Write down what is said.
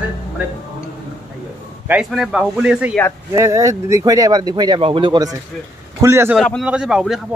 মানে গাইছ, মানে বাহুবলী আছে ইয়াত। দেখুৱাই দিয়া এবাৰ, দেখুৱাই দিয়া বাহুবলী ক'ত আছে। খুলি আছে। আপোনালোকে যে বাহুবলী খাব।